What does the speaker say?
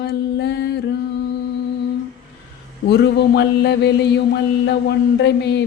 வல்லரோ. உருவுமல்ல வெளியுமல்ல ஒன்றைமே.